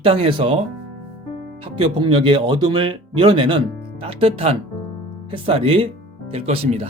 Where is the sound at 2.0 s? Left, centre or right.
Right.